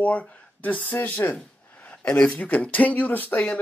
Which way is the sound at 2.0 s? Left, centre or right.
Centre.